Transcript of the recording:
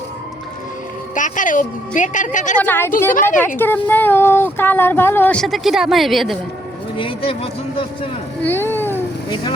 কাকারে ও বেকার কাকারে night cream নেই, fight cream নেই, ও কালার ভালো, ওর সাথে কি দামায় বিয়ে দেবে? এইটাই পছন্দ হচ্ছে না। হুম। এছাড়া।